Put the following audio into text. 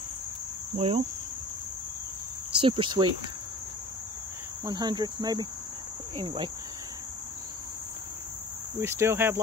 Well, super sweet. 100 maybe. Anyway, we still have